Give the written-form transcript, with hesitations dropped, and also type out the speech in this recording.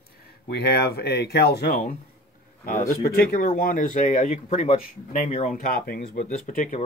We have a calzone. Yes, this particular one is you can pretty much name your own toppings, but this particular